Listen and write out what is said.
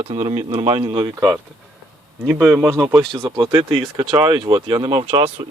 Нормальні нові карти. Ніби можна в Польщі заплатити і скачають. От, я не мав часу.